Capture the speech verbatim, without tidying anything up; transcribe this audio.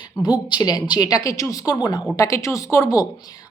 ভুগছিলেন যে এটাকে চুজ করব না ওটাকে চুজ করব।